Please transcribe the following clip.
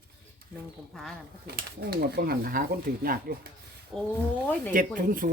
1 กุมภานั่นก็ถือ โอ้งวดบังหันหาคนถือยากอยู่ โอ้ยเลข 700